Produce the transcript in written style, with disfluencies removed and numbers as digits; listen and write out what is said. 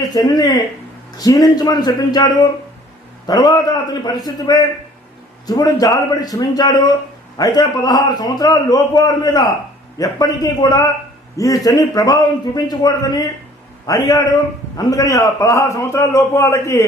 శనిని క్షీణించమని శపించాడు. తరువాత అతని పరిస్థితిపై శివుడు జాలిపడి క్షమించాడు. అయితే 16 సంవత్సరాల లోపు వారి మీద ఎప్పటికీ కూడా ఈ శని ప్రభావం చూపించకూడదని అడిగాడు. అందుకని 16 సంవత్సరాల లోపు వాళ్ళకి.